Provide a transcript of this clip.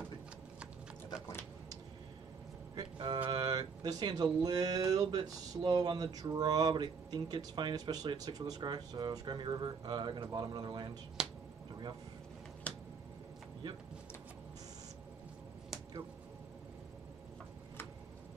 At that point. Okay, this hand's a little bit slow on the draw, but I think it's fine, especially at 6 with a scry. So scry me river. I'm gonna bottom another land. Turn me off. Yep. Go.